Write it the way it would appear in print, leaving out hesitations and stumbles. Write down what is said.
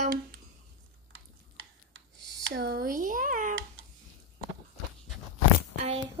So yeah. I